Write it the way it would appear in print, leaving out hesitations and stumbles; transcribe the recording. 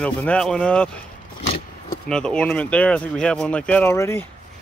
Open that one up. Another ornament there. I think we have one like that already.